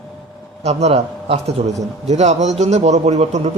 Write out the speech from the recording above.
আপনারা আসতে চলেছেন, যেটা আপনাদের জন্য বড় পরিবর্তন রূপে।